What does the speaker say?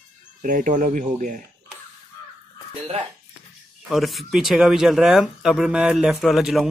Right वाला भी हो गया है, जल रहा है, और पीछे का भी जल रहा है। अब मैं लेफ्ट वाला जलाऊंगा।